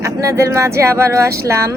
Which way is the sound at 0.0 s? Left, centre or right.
Right.